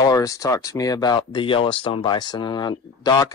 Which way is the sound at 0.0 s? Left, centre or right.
Centre.